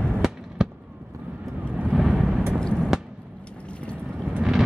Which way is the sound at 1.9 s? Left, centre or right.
Centre.